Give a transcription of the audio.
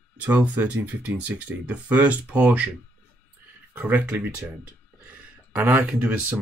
12, 13, 15, 16. The first portion correctly returned. And I can do a sum.